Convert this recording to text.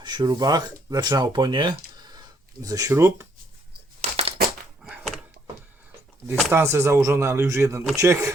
Śrubach, znaczy na oponie, ze śrub. Dystanse założone, ale już jeden uciekł.